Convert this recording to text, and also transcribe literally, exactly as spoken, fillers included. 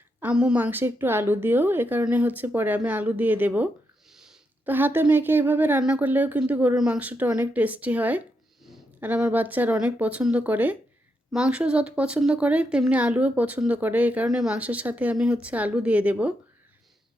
আম্মু মাংসে একটু আলু দিও, এ কারণে হচ্ছে পরে আমি আলু দিয়ে দেব। তো হাতে মেখে এইভাবে রান্না করলেও কিন্তু গরুর মাংসটা অনেক টেস্টি হয়, আর আমার বাচ্চারা অনেক পছন্দ করে। মাংস যত পছন্দ করে তেমনি আলুও পছন্দ করে, এই কারণে মাংসের সাথে আমি হচ্ছে আলু দিয়ে দেব।